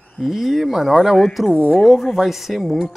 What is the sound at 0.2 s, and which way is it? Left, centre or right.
Speech, centre.